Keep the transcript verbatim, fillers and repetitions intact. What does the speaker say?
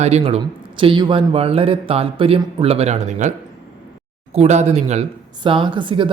കാര്യങ്ങളും ചെയ്യുവാൻ വളരെ താല്പര്യം ഉള്ളവരാണ് നിങ്ങൾ. കൂടാതെ നിങ്ങൾ സാഹസികത.